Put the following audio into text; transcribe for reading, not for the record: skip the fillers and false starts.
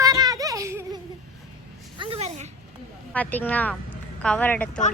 வராது. அங்க பாருங்க. பார்த்தீங்கன்னா கவர் எடுத்து.